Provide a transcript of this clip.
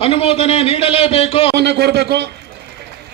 ಅನುಮೋದನೆ ನೀಡಲೇಬೇಕು ಕೋರಬೇಕು.